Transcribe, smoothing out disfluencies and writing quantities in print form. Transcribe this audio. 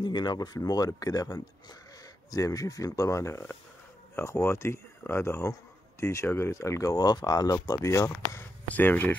نيجي ناكل في المغرب كده يا فندم. زي ما شايفين طبعا يا اخواتي، هذا اهو دي شجرة الجواف على الطبيعة زي ما شايفين.